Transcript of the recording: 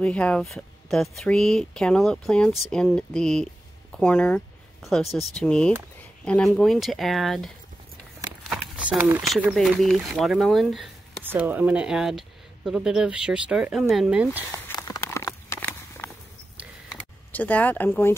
We have the three cantaloupe plants in the corner closest to me, and I'm going to add some Sugarbaby watermelon. So I'm going to add a little bit of Sure Start Amendment to that. I'm going